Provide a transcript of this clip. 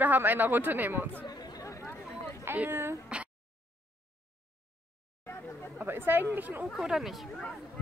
Wir haben einen Naruto neben uns. Aber ist er eigentlich ein Uke oder nicht?